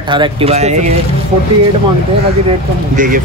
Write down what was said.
18 Activa है ये। 48 मांगते हैं, बाकी रेट कम। देखिए।